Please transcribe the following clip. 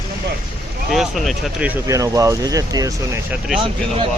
1336 રૂપિયાનો ભાવ છે. 1336 રૂપિયાનો ભાવ.